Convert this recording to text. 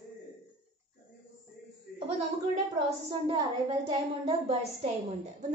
അപ്പോൾ നമുക്കിവിടെ പ്രോസസ്സ് ഉണ്ട്, അറൈവൽ ടൈം ഉണ്ട്, ബേഴ്സ്റ്റ് ടൈം ഉണ്ട്. അപ്പോൾ